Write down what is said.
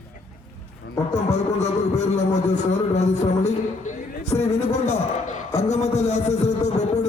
మొత్తం 11 జతలకు పేర్లు నమోదు చేస్తున్నారు. రాజస్వామిని శ్రీ వినుకొండ అంగమ్మ తల్లి ఆశీస్సులతో బొప్పూడి.